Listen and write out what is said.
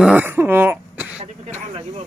Certificate এখন লাগিব।